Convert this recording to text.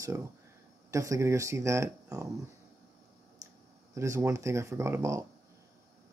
So definitely gonna go see that. That is one thing I forgot about.